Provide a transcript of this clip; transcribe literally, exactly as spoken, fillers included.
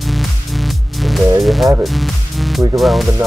And there you have it. Tweak around with the